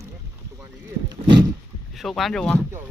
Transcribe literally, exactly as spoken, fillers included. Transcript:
收官之鱼。收官之网。